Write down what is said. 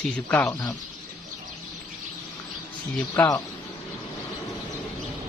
49นะครับ 49